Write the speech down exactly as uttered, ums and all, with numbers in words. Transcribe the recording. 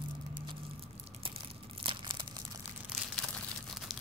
(no speech)